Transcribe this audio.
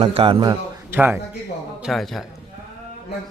ลังการมาก ใช่ ใช่ใช่